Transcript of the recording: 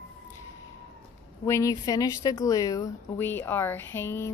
When you finish the glue, we are hanging